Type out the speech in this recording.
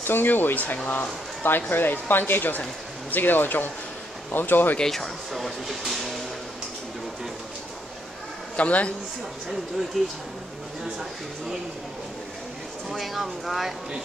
終於回程啦，但係距離班機仲成唔知幾多個鐘，我早去機場。咁呢？意思話唔使用咗去機場，晒條。冇影我唔該。